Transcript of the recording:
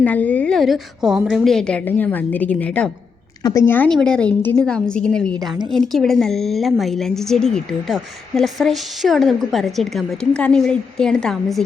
നല്ലൊരു home remedy ആയിട്ടാണ് ഞാൻ വന്നിരിക്കുന്നത് കേട്ടോ. അപ്പം ഞാനിവിടെ റെൻറ്റിന് താമസിക്കുന്ന വീടാണ്. എനിക്കിവിടെ നല്ല മൈലാഞ്ചി ചെടി കിട്ടും കേട്ടോ. നല്ല ഫ്രഷോടെ നമുക്ക് പറിച്ചെടുക്കാൻ പറ്റും. കാരണം ഇവിടെ ഇത്തയാണ് താമസിക്കുന്നത്.